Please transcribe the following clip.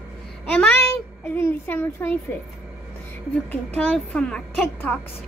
And mine is in December 25th. If you can tell it from our TikToks.